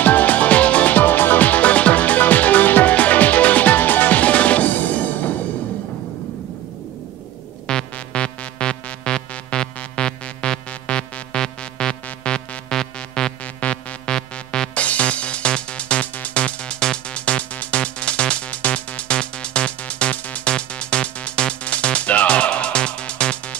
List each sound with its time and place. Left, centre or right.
0.0 s music: left
7.6 s music: centre